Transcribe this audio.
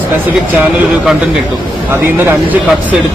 Specific channel ഒരു content ഇട്ടു, അതിൽ നിന്ന് ഒരു 5 കട്ട്സ് എടുത്ത്.